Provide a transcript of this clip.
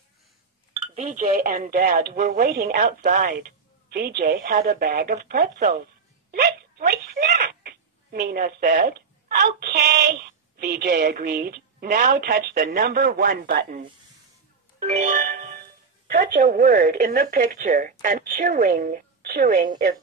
Vijay and Dad were waiting outside. Vijay had a bag of pretzels. Let's switch snacks, Meena said. Okay, Vijay agreed. Now touch the number 1 button. Touch a word in the picture and chewing. Chewing is